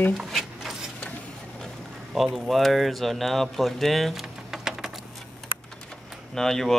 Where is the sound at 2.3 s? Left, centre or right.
Centre.